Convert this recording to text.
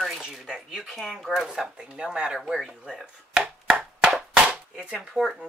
Encourage you that you can grow something no matter where you live. It's important.